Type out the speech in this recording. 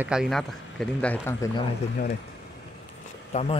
Escalinatas, qué lindas están, señoras y señores. Estamos